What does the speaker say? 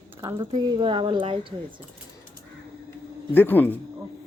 কালো থেকে এবার আবার লাইট হয়েছে। দেখুন।